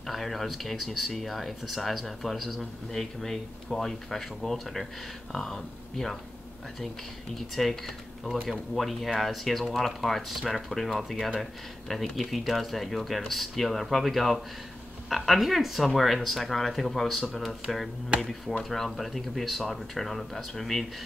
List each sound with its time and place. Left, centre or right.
0.0 s speech: centre
7.3 s speech: centre
18.1 s speech: right
18.6 s speech: centre